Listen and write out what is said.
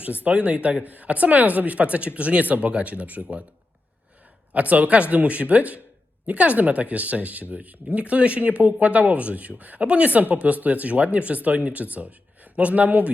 Przystojne i tak. A co mają zrobić faceci, którzy nie są bogaci na przykład? A co, każdy musi być? Nie każdy ma takie szczęście być. Niektórym się nie poukładało w życiu. Albo nie są po prostu jacyś ładni, przystojni czy coś. Można mówić.